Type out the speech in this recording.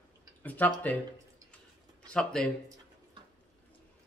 It's up there. It's up there.